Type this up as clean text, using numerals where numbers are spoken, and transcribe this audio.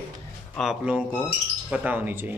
आप लोगों को पता होनी चाहिए।